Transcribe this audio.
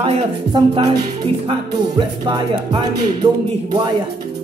Higher. Sometimes it's hard to respire. I'm a lonely wire.